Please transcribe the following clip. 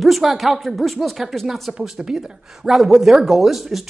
Bruce Willis' character is not supposed to be there. Rather, what their goal is, is